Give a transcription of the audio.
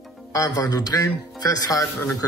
Einfach nur drehen, festhalten und dann könnt